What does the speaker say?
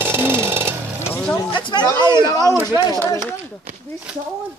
Lauf, schnell, schnell, schnell.